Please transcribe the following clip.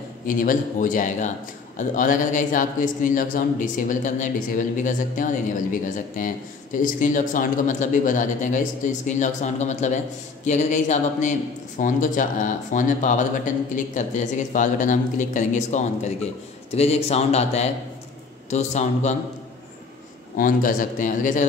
Enable हो जाएगा। और अगर गाइस आपको screen lock sound disable करना है, डिसेबल भी कर सकते हैं और इनेबल भी कर सकते हैं। तो screen lock sound का मतलब भी बता देते हैं गाइस। तो screen lock sound का मतलब है कि अगर गाइस आप अपने फ़ोन में power button click करते हैं, जैसे कि पावर बटन हम क्लिक करेंगे इसको ऑन करके, तो गाइस एक साउंड आता है, तो उस साउंड को हम ऑन कर सकते हैं। और गाइस अगर